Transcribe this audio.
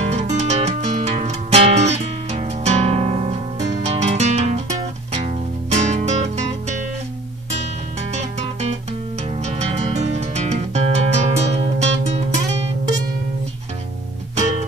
(no speech)